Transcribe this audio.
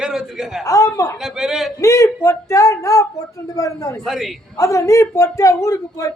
பேர் வச்சிருக்காங்க. ஆமா. என்ன பேரு? நீ பொட்ட நான் பொட்டு பேர் இருந்தாங்க. சரி. அதுல நீ பொட்ட ஊருக்கு போய்.